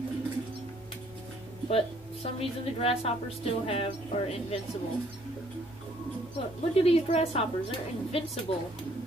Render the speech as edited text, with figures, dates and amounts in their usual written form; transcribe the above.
But for some reason the grasshoppers still are invincible. Look at these grasshoppers, they're invincible.